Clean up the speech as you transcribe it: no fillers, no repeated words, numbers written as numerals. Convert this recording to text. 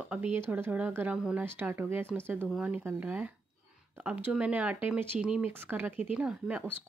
अभी ये थोड़ा थोड़ा गर्म होना स्टार्ट हो गया, इसमें से धुआं निकल रहा है। तो अब जो मैंने आटे में चीनी मिक्स कर रखी थी ना, मैं उसको